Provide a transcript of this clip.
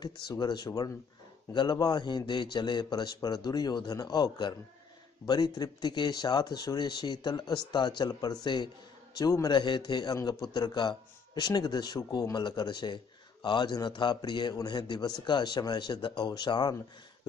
सुघर सुवर्ण, गलबा ही दे चले परस्पर दुर्योधन और कर्ण। बड़ी तृप्ति के साथ सूर्य शीतल अस्ताचल पर से, चूम रहे थे अंग पुत्र का स्निग्ध सुकोमल कर से। आज न था प्रिय उन्हें दिवस का समय सिद्ध अवसान।